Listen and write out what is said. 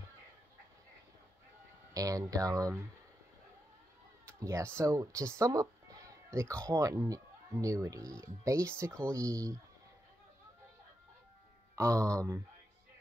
And, yeah, so to sum up the continuity, basically,